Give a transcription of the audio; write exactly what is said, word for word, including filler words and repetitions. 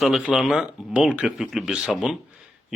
Hastalıklarına bol köpüklü bir sabun.